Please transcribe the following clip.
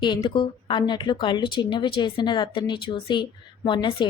ఎందుకు అన్నట్లు కళ్ళు చిన్నవి చేసిన అతన్ని చూసి, మొన్న.